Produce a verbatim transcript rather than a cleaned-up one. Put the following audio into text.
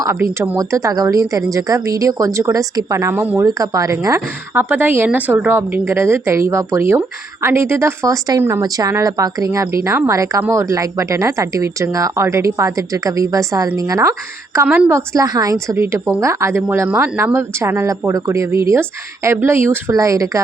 அப்படின்ற மொத்த தகவலையும் தெரிஞ்சுக்க வீடியோ கொஞ்சம் கூட ஸ்கிப் பண்ணாமல் முழுக்க பாருங்கள். அப்போ தான் என்ன சொல்கிறோம் அப்படிங்கிறது தெளிவாக புரியும். அண்ட் இதுதான் ஃபர்ஸ்ட் டைம் நம்ம சேனலை பார்க்குறீங்க அப்படின்னா மறக்காமல் ஒரு லைக் பட்டனை தட்டி விட்டுருங்க. ஆல்ரெடி பார்த்துட்டு இருக்க வியூவர்ஸாக இருந்தீங்கன்னா கமெண்ட் பாக்ஸில் ஹாய்ன்னு சொல்லிட்டு போங்க. அது மூலமாக நம்ம சேனலில் போடக்கூடிய வீடியோஸ் எவ்வளோ யூஸ்ஃபுல்லாக இருக்குது.